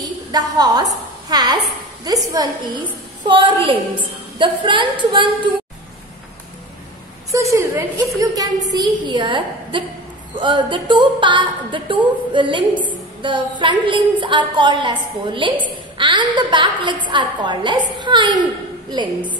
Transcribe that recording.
The horse has, this one is forelimbs. The front one two. So children, if you can see here, the two limbs, the front limbs are called as forelimbs and the back legs are called as hind limbs.